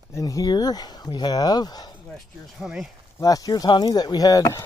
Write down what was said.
And here we have last year's honey. Last year's honey that we had.